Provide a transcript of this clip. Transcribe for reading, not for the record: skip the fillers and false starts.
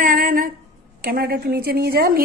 না না, ক্যামেরাটা একটু নিচে নিয়ে যা।